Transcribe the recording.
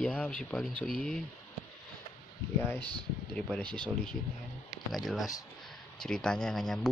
Siap si paling so iye. Guys, daripada si Solihin kan nggak jelas ceritanya, nggak nyambung.